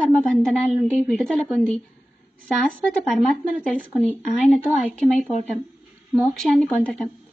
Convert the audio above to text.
కర్మ బంధనాల నుండి విడుదల పొంది శాశ్వత పరమాత్మను తెలుసుకుని ఆయనతో ఐక్యమైపోవటం, మోక్షాన్ని పొందటం.